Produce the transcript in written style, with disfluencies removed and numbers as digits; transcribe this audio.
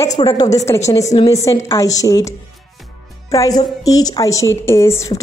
Next product of this collection is Luminescent Eye Shade. Price of each eye shade is